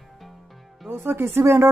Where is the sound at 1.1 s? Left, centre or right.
Right.